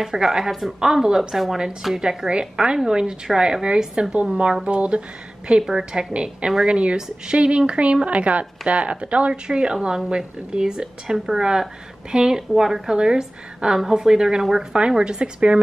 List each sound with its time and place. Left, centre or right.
0.0 s a woman's voice: centre
0.7 s a woman's voice: centre